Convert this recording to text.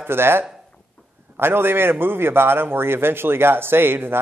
After that. I know they made a movie about him where he eventually got saved, and